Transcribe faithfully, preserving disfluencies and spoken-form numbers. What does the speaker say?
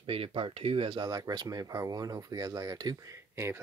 WrestleMania Part two, as I like WrestleMania Part one. Hopefully you guys like it too. And